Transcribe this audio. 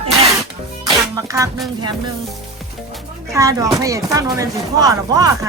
สั่งมาคักหนึ่งแถมหนึ่ง ค่าดอกพระเอกสั้นว่าเป็นสิพ่อหรอบ่ค่ะ